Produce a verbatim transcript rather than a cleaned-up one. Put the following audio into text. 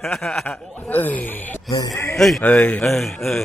Hey, hey, hey, hey, hey.